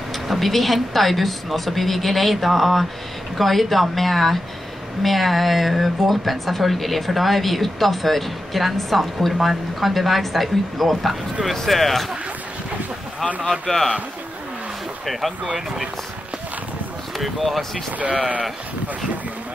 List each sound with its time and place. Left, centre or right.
0.3 s speech: centre
13.4 s speech: centre
15.0 s speech: centre
17.2 s speech: centre